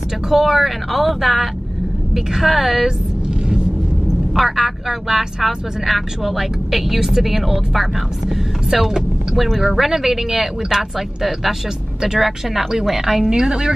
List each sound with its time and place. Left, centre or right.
0.3 s speech: centre
4.5 s speech: centre
5.4 s speech: centre
13.3 s a woman's voice: right